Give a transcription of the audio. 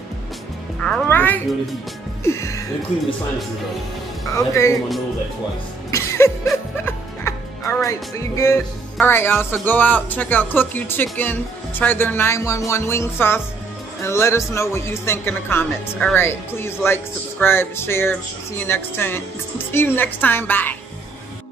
All right. Feel the heat. It'll clean the sinuses though. Okay. I had to blow my nose like twice. All right, so you good? All right, y'all. So go out, check out Cluck You Chicken, try their 911 wing sauce, and let us know what you think in the comments. All right, please like, subscribe, share. See you next time. See you next time. Bye.